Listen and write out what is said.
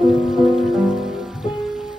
(no speech)